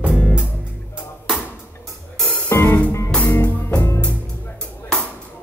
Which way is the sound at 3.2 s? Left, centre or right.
Left.